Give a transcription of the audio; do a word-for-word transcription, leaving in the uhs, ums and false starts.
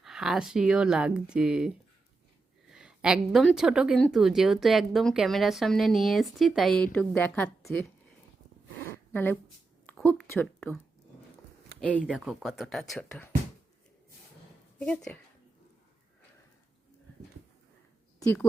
হাসিও লাগছে। একদম ছোট কিন্তু, যেহেতু একদম ক্যামেরার সামনে নিয়ে এসেছি তাই এইটুক দেখাচ্ছে, নাহলে খুব ছোট্ট। এই দেখো কতটা ছোট, ঠিক আছে। চিকু।